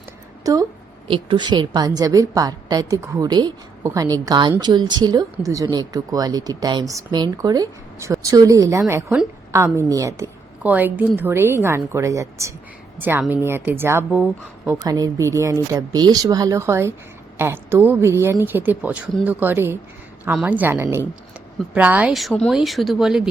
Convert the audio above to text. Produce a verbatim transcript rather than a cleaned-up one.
তো একটু শের পাঞ্জাবের পার্কটাতে ঘুরে, ওখানে গান চলছিল, দুজনে একটু quality time spend করে চলে এলাম এখন আমিনিয়াতে। কয়েকদিন ধরেই গান করে যাচ্ছে যে আমিনিয়াতে যাব, ওখানের বিরিয়ানিটা বেশ ভালো হয়। এত বিরিয়ানি খেতে পছন্দ করে আমার জানা নেই, প্রায় সময়ই শুধু বলে।